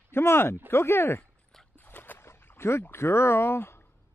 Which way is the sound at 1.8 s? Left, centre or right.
Left.